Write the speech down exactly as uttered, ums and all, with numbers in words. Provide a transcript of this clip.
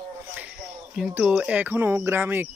কিন্তু এখনও গ্রামে।